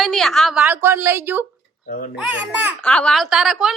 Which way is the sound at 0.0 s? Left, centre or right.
Centre.